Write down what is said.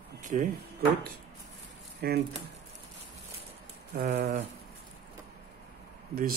Okay, good. And this.